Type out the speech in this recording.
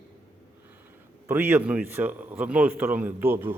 Приєднується з одної сторони до двигуна.